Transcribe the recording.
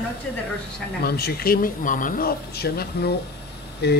Noche de Rosh Hashanah. ממשיכים עם המנות שאנחנו.